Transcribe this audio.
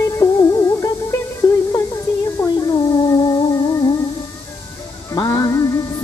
不甘跟随分之开路。